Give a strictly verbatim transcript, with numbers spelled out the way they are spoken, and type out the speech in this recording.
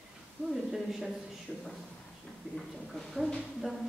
Ну, это я сейчас еще перед тем, как Гале дам.